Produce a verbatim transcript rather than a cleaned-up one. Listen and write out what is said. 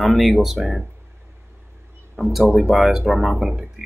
I'm an Eagles fan. I'm totally biased, but I'm not gonna pick the